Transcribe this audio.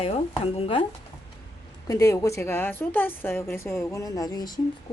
당분간. 근데 요거 제가 쏟았어요. 그래서 요거는 나중에 심고.